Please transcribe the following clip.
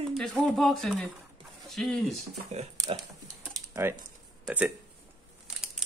This whole box in it. Jeez. Alright, that's it.